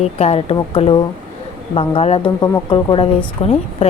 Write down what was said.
Carrot ముక్కలు, బంగాళాదుంప ముక్కలు కూడా వేసుకొని ఫ్రై.